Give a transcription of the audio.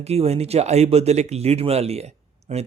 की वहिनीच्या आईबद्दल एक लीड मिळाली आहे आणि.